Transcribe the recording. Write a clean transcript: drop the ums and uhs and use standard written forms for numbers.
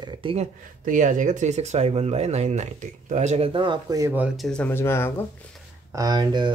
ठीक है, तो ये आ जाएगा 3651/990। तो आशा करता हूँ आपको ये बहुत अच्छे से समझ में आया होगा। एंड।